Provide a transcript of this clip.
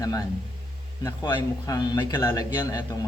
Naman. Nako ay mukhang may kalalagyan itong.